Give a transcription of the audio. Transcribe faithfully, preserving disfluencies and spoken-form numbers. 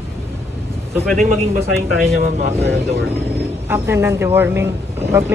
So, pwedeng maging basa yung tayo niya, ma'am, after ng deworming. After ng deworming. Pag